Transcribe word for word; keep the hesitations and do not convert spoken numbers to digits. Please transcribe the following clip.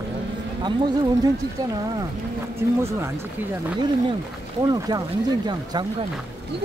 앞모습 엄청 찍잖아. 뒷모습은 안 찍히잖아. 여러 명 오늘 그냥 완전 그냥 장관이야.